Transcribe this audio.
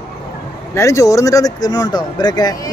എല്ലാവരും ചോറ് നിന്നിട്ടാ നിൽക്കുന്നു കേട്ടോ ഇവരൊക്കെ.